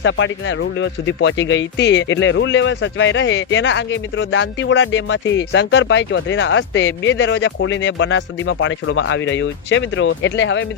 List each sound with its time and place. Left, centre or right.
0.0 s speech: left